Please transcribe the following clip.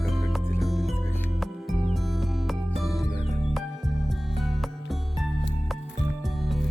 कचरा किती लावले. सुंदर.